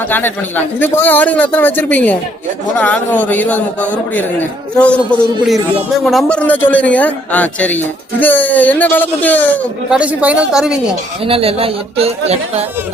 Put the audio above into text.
Contact பண்ணிக்கலாங்க. இது போக ஆடுகள் எத்தனை வச்சிருப்பீங்க? கூட ஆடுகள் ஒரு 20-30 உருப்படி இருக்குங்க. 20-30 உருப்படி இருக்கு. அப்படியே உங்க நம்பர் இருந்தா சொல்லிருங்க. ஆ சரிங்க. இது என்ன விலை மட்டும் கடைசி ஃபைனல் தருவீங்க? ஃபைனல் எல்லாம் 8, 8.5.